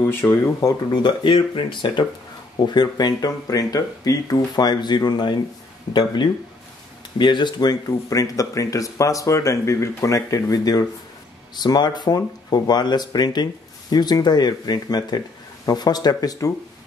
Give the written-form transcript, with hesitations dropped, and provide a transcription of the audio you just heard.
To show you how to do the AirPrint setup of your Pantum printer P2509W. We are just going to print the printer's password and we will connect it with your smartphone for wireless printing using the AirPrint method. Now first step is to